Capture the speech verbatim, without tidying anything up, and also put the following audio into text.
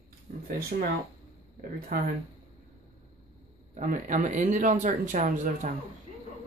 I'm gonna finish them out every time. I'm gonna, I'm gonna end it on certain challenges every time.